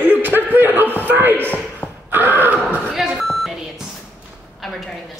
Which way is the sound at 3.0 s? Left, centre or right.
Centre.